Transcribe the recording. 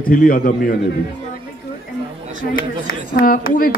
ადამიანები. Uvek.